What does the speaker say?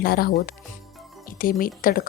आहोत. इथे मी तडका.